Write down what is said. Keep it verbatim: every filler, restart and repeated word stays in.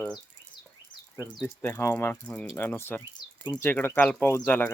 तर दिसतंय हवामानानुसार. तुमच्या इकडं काल पाऊस झाला का?